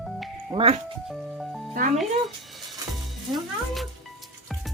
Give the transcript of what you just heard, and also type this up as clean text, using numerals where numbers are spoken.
มา ตามมาดู รองเท้าเร็ว